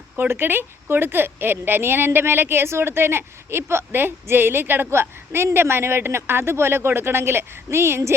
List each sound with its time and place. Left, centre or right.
0.2 s a woman's voice: right